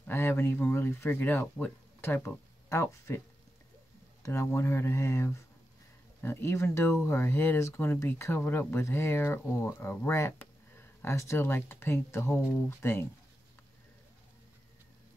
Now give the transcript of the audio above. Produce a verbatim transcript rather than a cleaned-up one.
I haven't even really figured out what type of outfit that I want her to have. Now, even though her head is gonna be covered up with hair or a wrap, I still like to paint the whole thing.